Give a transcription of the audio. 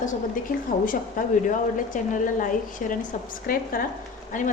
सोबत देखील खाऊ शकता. व्हिडिओ आवडल्यास चॅनलला लाईक, शेअर आणि सबस्क्राईब करा आणि.